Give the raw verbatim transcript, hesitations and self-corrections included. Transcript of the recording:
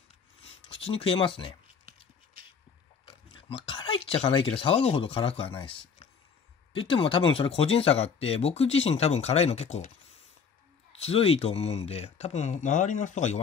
普通に食えますね。まあ、辛いっちゃ辛いけど、騒ぐほど辛くはないです。って言っても多分それ個人差があって、僕自身多分辛いの結構強いと思うんで、多分周りの人が弱